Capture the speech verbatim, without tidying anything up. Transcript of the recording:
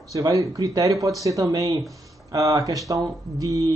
Você vai, o critério pode ser também a questão de